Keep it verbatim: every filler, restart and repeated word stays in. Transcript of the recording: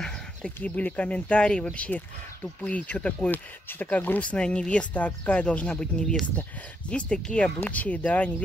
Такие были комментарии вообще тупые, что такое, что такая грустная невеста, а какая должна быть невеста? Есть такие обычаи, да, невеста.